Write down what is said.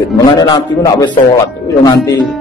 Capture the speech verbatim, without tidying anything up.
Mulane Nabi ku nak wis salat yo nganti.